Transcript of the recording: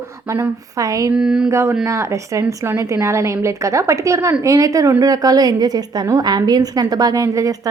మనం ఫైన్గా ఉన్న రెస్టారెంట్స్లోనే తినాలని ఏం లేదు కదా. పర్టికులర్గా నేనైతే రెండు రకాలు ఎంజాయ్ చేస్తాను. అంబియన్స్ని ఎంత బాగా ఎంజాయ్ చేస్తాను.